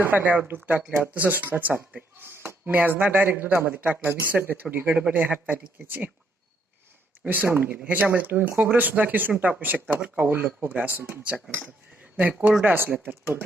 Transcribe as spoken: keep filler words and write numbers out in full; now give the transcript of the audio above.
आल्यावर दूध टाकल्यावर तसं सुद्धा चालतंय. मी आज ना डायरेक्ट दुधामध्ये टाकला, विसरले, थोडी गडबड आहे हरतालिकेची, विसरून गेले. ह्याच्यामध्ये तुम्ही खोबरं सुद्धा किसून टाकू शकता बरं का, ओलं खोबरं असेल तुमच्याकडं तर, नाही कोरडं असलं तर कोरडं.